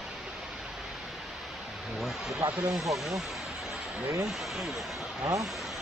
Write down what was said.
يطلع كله من فوق مو؟ ليه؟ ها؟